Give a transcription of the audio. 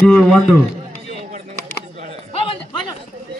1.